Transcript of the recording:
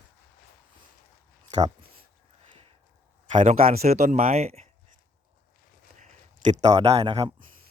ครับ ใครต้องการซื้อต้นไม้ ติดต่อได้นะครับ